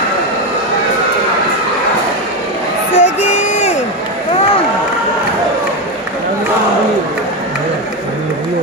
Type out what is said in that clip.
Sige! Oh.